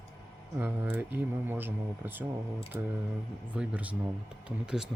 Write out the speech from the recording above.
І ми можемо опрацьовувати вибір знову. Тобто натиснувши.